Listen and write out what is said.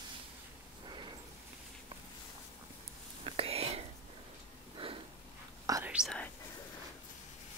Okay. Other side.